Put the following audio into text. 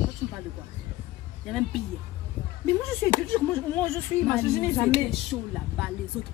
Toi, tu me parles de quoi? Il y a même pire. Mais moi, je suis moi je suis, je n'ai jamais. C'était chaud là-bas, les autres.